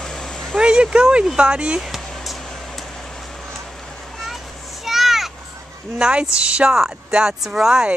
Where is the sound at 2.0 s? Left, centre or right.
Centre.